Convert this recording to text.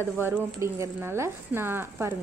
அது வரும் அப்படிங்கிறதுனால நான் பாருங்கள்.